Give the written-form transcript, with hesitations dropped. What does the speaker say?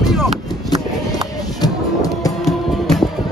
Amigo.